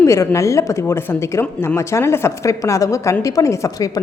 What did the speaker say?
வேறொரு நல்ல பதிவோடு சந்திக்கிறோம். நம்ம சேனலை சப்ஸ்கிரைப் பண்ணாதவங்க கண்டிப்பாக நீங்கள் சப்ஸ்கிரைப்.